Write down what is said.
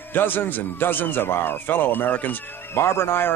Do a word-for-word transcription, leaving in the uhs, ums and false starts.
Dozens and dozens of our fellow Americans. Barbara and I are.